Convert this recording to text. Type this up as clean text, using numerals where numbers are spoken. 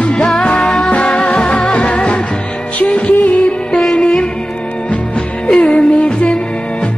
Çünkü benim ümidim.